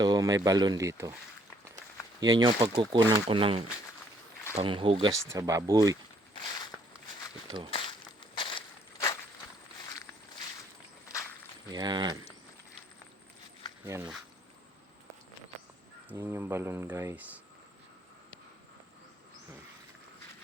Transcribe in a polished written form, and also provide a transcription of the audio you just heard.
So may balon dito. Yan yung pagkukunan ko ng panghugas sa baboy. Ito. Yan. Yan o. Yan yung balon, guys.